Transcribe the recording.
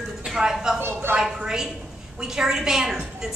With the Buffalo Pride Parade. We carried a banner that